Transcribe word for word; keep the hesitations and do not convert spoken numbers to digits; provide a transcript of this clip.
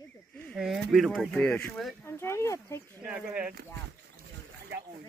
Hey, Andy, Beautiful fish. I'm trying to get a picture. Yeah, go ahead. I got one.